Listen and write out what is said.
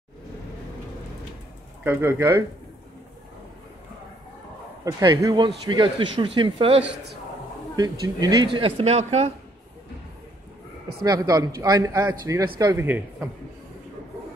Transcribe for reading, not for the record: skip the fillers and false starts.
Go, go, go. Okay, who wants, should we go to the Shirutim first? Do you need Esther Malka? Esther Malka, darling. Actually, let's go over here. Come.